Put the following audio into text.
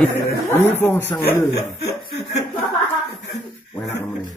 Ni Fong Sang Le. Enak nemen.